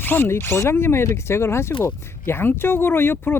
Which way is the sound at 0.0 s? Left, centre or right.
Left.